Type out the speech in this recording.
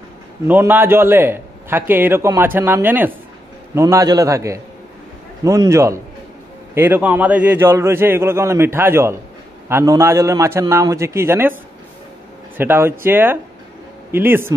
নোনা জলে থাকে এরকম মাছের নাম জানিস? নোনা জলে থাকে, নুন জল। এইরকম আমাদের যে জল রয়েছে এগুলোকে বলে মিঠা জল। আর নোনা জলের মাছের নাম হচ্ছে কি জানিস? সেটা হচ্ছে ইলিশ।